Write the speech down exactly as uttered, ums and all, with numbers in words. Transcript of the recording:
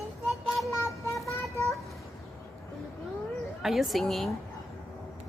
Are you singing?